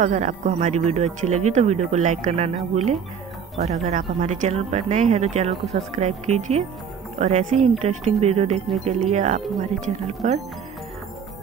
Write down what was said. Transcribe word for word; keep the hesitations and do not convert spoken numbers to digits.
अगर आपको हमारी वीडियो अच्छी लगी तो वीडियो को लाइक करना ना भूलें और अगर आप हमारे चैनल पर नए हैं तो चैनल को सब्सक्राइब कीजिए और ऐसे ही इंटरेस्टिंग वीडियो देखने के लिए आप हमारे चैनल पर।